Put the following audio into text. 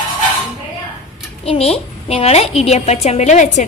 ഇനി നിങ്ങൾ ഇടിയപ്പച്ചമ്പിൽ വെച്ചിട്ട്.